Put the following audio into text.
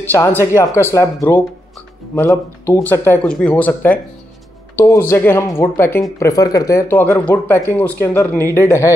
Chance है कि आपका स्लैब ब्रोक मतलब टूट सकता है, कुछ भी हो सकता है, तो उस जगह हम would packing prefer करते हैं। तो अगर वुड पैकिंग उसके अंदर नीडेड है।